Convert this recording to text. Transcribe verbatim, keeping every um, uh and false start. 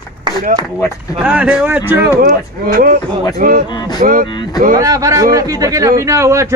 Dale, guacho. Pará, pará, una quita que la final, guacho.